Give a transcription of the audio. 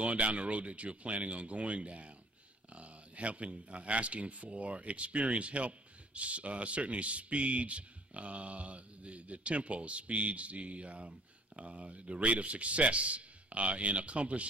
Going down the road that you're planning on going down, helping, asking for experienced help certainly speeds the tempo, speeds the rate of success in accomplishing.